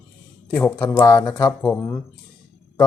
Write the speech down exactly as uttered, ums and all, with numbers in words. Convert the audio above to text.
ที่ หก ธันวานะครับผม